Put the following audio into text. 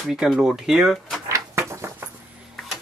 We can load here.